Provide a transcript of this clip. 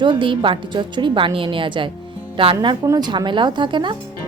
জলদি বাটি চচ্চড়ি বানিয়ে নেওয়া যায়, রান্নার কোনো ঝামেলাও থাকে না।